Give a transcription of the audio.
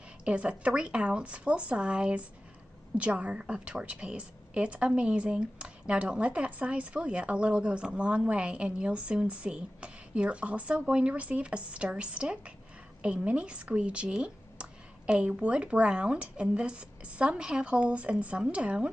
Is a 3-ounce full-size jar of Torchpaste. It's amazing. Now don't let that size fool you. A little goes a long way and you'll soon see. You're also going to receive a stir stick, a mini squeegee, a wood round, and this, some have holes and some don't.